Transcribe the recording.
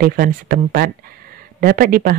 setempat dapat dipahami.